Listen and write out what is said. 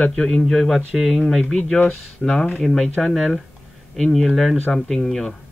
That you enjoy watching my videos, no, in my channel, and you learn something new.